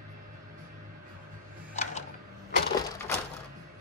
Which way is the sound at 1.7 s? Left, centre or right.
Left.